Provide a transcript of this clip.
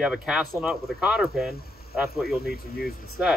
You have a castle nut with a cotter pin, that's what you'll need to use instead.